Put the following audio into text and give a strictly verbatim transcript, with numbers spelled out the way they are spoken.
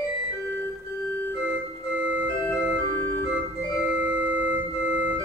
(no speech)